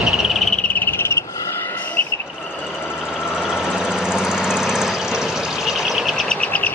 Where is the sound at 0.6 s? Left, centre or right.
Left.